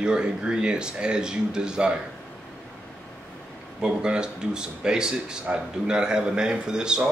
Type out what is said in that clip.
Your ingredients as you desire. But we're going to do some basics. I do not have a name for this sauce.